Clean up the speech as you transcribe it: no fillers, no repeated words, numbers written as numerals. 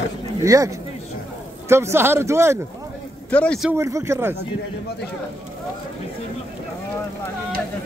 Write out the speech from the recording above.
ياك طب صح رضوان ترى يسوي الفكر راس.